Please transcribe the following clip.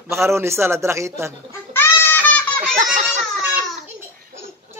Macaroni salad, rakitan. Hindi.